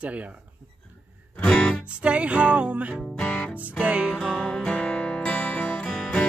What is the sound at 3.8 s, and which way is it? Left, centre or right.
Music, centre.